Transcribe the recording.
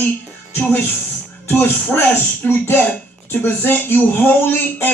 To his flesh through death, to present you holy and